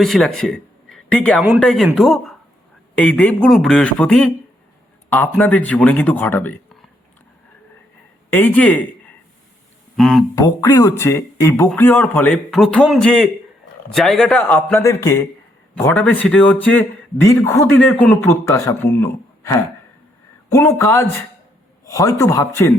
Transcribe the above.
বেশি লাগছে। ঠিক এমনটাই কিন্তু এই দেবগুরু বৃহস্পতি আপনাদের জীবনে কিন্তু ঘটাবে। এই যে বক্রি হচ্ছে, এই বক্রি হওয়ার ফলে প্রথম যে জায়গাটা আপনাদেরকে ঘটাবে সেটা হচ্ছে দীর্ঘদিনের কোনো প্রত্যাশা পূর্ণ। হ্যাঁ, কোনো কাজ হয়তো ভাবছেন।